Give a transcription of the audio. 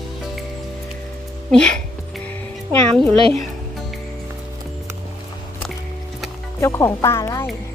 นี่ งามอยู่เลย เจ้าของป่าไร่